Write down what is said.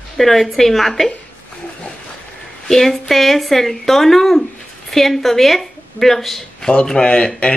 De los Stay Matte. Y este es el tono 110 Blush. Otro es.